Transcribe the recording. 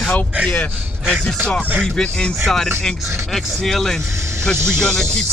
Healthier as you start breathing inside and exhaling, cause we gonna keep.